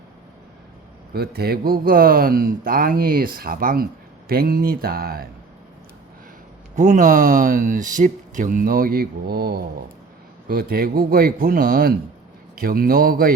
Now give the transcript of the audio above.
그 대국은 땅이 사방 백리다. 구는 10경록이고 그 대국의 구는 경록의.